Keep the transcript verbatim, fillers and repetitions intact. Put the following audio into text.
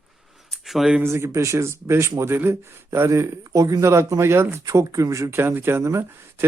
Şu an elimizdeki beş S beş modeli. Yani o günler aklıma geldi. Çok gülmüşüm kendi kendime.